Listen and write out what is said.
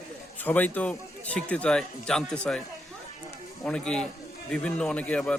সবাই তো শিখতে চায়, জানতে চায়, অনেকে বিভিন্ন, অনেকে আবার।